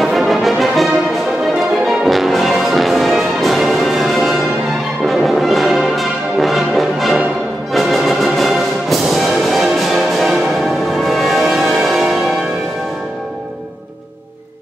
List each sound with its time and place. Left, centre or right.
0.0 s brass instrument: centre
1.9 s music: centre